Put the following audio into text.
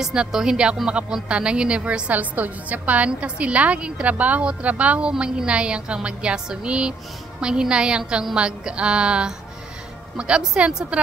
Na to, hindi ako makapunta ng Universal Studios Japan kasi laging trabaho, trabaho, manghinayang kang magyasumi, manghinayang kang mag-absent sa trabaho.